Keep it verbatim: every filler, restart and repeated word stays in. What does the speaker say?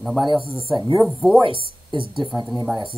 Nobody else is the same. Your voice is different than anybody else's.